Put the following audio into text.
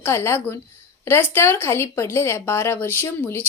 लागून रस्त्यावर खाली पडलेल्या 12 वर्षीय मुलीच्या.